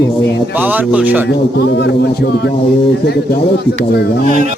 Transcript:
Powerful shot. বল চলে গেল মাঠের বাইরে, সেক্ষেত্রে আরো কি পাবে রান।